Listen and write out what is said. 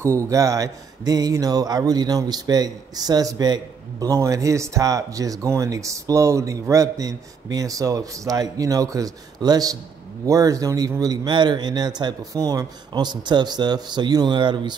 Cool guy. Then, you know, I really don't respect Suspect blowing his top, just going exploding, erupting, being so, it's like, you know, because lush words don't even really matter in that type of form on some tough stuff. So you don't gotta